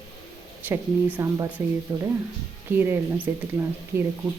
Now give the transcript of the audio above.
சட்னி சாம்பார் செய்யறதோட கீரை எல்லாம் சேர்த்துக்கலாம். கீரை கூட்டு.